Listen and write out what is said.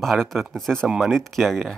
भारत रत्न से सम्मानित किया गया है।